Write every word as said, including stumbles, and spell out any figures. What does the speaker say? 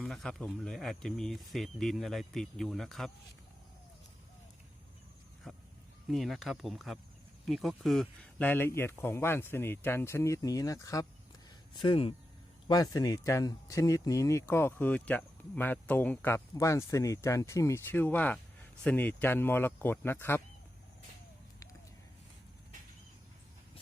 นะครับผมเลยอาจจะมีเศษดินอะไรติดอยู่นะครับ ครับ นี่นะครับผมครับ นี่ก็คือรายละเอียดของว่านเสน่ห์จันทร์ชนิดนี้นะครับ ซึ่ง ว่านเสน่ห์จันทร์ชนิดนี้นี่ก็คือจะมาตรงกับว่านเสน่ห์จันทร์ที่มีชื่อว่าเสน่ห์จันทร์มรกตนะครับ